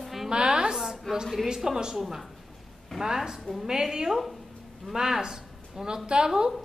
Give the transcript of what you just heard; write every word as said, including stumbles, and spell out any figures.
Más, lo escribís como suma, más un medio, más un octavo.